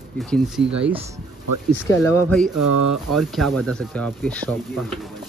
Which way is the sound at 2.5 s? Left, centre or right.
Right.